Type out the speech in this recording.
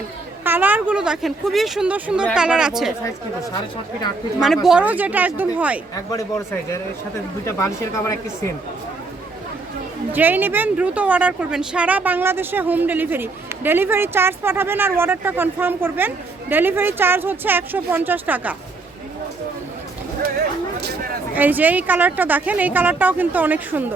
কালারগুলো দেখেন, খুবই সুন্দর সুন্দর কালার আছে। সাইজ কিন্তু 7.5 ফিট, 8 ফিট। মানে বড় যেটা একদম হয়। একবারে বড় সাইজ। আর এর সাথে দুইটা বালিশের কাভার একই সেম। যেই নেবেন দ্রুত অর্ডার করবেন। সারা বাংলাদেশে home delivery. Delivery charge পাঠাবেন আর অর্ডারটা কনফার্ম করবেন। ডেলিভারি চার্জ হচ্ছে 150 টাকা। এই যে এই কালারটা দেখেন, এই কালারটাও কিন্তু অনেক সুন্দর।